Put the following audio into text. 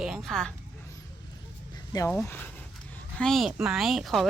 งค่ะ เดี๋ยว ให้ไม้ขอ